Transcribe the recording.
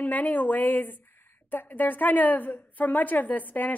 In many ways, there's kind of, for much of the Spanish